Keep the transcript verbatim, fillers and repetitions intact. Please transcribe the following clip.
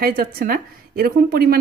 যাচ্ছে না, এরকম পরিমাণ।